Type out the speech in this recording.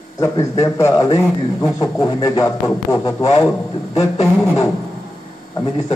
A presidenta, além de um socorro imediato para o porto atual, determinou a ministra.